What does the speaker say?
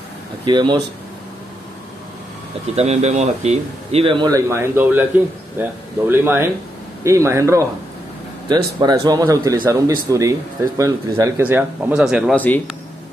Aquí vemos, aquí también vemos aquí, y vemos la imagen doble aquí, vea, doble imagen y imagen roja. Entonces para eso vamos a utilizar un bisturí, ustedes pueden utilizar el que sea, vamos a hacerlo así.